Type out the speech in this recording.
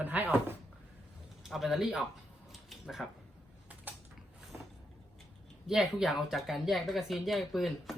ท้ายออก เอาแบตเตอรี่ออก นะครับ แยกทุกอย่างออกจากกันแยกแมกกาซีนแยกปืน